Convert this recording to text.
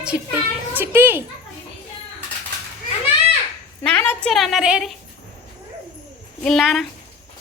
చిట్టి చిట్టి నాన్న వచ్చారు అన్న రేరి. వీళ్ళ నాన్న.